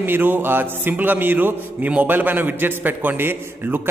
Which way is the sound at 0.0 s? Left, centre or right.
Right.